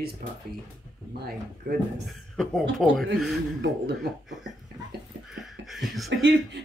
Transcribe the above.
He's puffy. My goodness. Oh boy. Bowled him over.